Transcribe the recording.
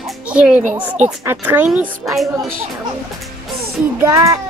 Here it is. It's a tiny spiral shell. See that?